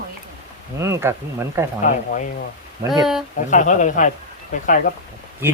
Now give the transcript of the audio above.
ก็เหมือนไก่หอย คล้ายหอย เหมือนเห็ด คล้ายๆหอย คล้ายๆกับ กิ